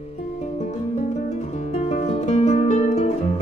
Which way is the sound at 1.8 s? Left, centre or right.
Left.